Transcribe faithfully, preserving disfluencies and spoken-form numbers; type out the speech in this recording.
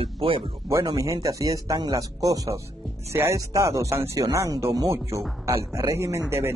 Pueblo. Bueno, mi gente, así están las cosas. Se ha estado sancionando mucho al régimen de